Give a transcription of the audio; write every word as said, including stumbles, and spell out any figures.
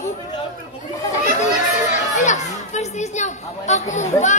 Iya, persisnya aku mau.